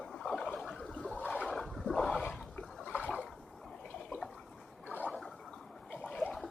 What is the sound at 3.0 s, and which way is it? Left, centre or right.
Boat, left.